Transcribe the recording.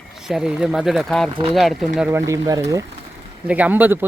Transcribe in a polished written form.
சரி, இது மதுரை கார் போகுது. அடுத்து இன்னொரு வண்டியும் வருது. இன்றைக்கு 50.